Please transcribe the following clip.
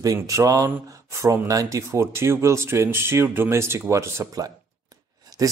Being drawn from 94 tubewells to ensure domestic water supply. This